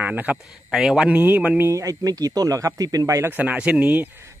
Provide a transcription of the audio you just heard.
ารนะครับ แต่วันนี้มันมีไอ้ไม่กี่ต้นหรอกครับที่เป็นใบลักษณะเช่นนี้